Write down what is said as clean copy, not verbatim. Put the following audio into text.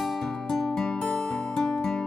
(no speech)